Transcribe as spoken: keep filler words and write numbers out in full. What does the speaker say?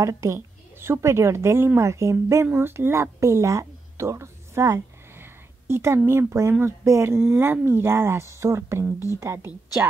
Parte superior de la imagen vemos la pela dorsal y también podemos ver la mirada sorprendida de Jack.